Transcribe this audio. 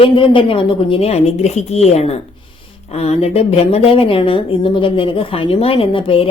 ദേവേന്ദ്രൻ തന്നെ വന്ന് കുഞ്ഞിനെ അനുഗ്രഹിക്കുകയാണ്. എന്നിട്ട് ബ്രഹ്മദേവനാണ് ഇന്നു മുതൽ നിനക്ക് ഹനുമാൻ എന്ന പേര്.